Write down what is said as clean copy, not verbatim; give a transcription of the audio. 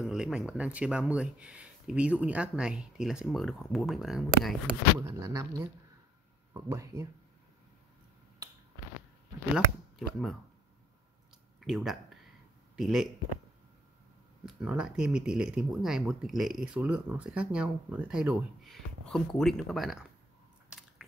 Lấy mảnh vạn năng chia 30. Thì ví dụ như acc này thì là sẽ mở được khoảng 4 mảnh vạn năng một ngày, thì mình sẽ mở hẳn là 5 nhé, hoặc 7 nhé. Bạn cứ lóc thì bạn mở đều đặn. Tỷ lệ, nói lại thêm thì tỷ lệ thì mỗi ngày một tỷ lệ số lượng nó sẽ khác nhau, nó sẽ thay đổi, không cố định đâu các bạn ạ.